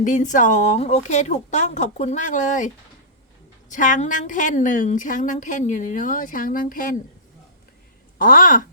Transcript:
ดินสองโอเคถูกต้องขอบคุณมากเลย ช้างนั่งแท่นหนึ่งช้างนั่งแท่นอยู่ไหนเนาะช้างนั่งแท่น อ๋อ